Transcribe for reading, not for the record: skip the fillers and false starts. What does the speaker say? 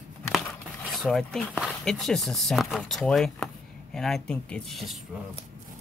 So I think it's just a simple toy, and I think it's just a